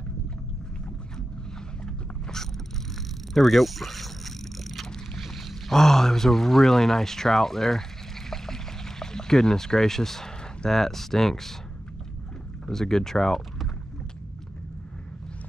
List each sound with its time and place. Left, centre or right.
3.3 s vehicle: centre
5.1 s speech: centre
8.3 s a sound: centre
10.7 s speech: centre
12.6 s speech: centre